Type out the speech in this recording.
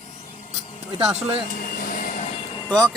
এটা আসলে টক।